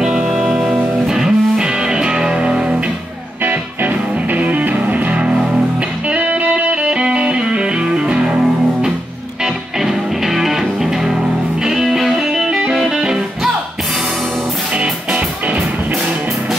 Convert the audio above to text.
(no speech)